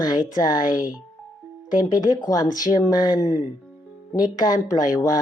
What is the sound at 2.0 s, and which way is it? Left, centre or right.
Speech, centre.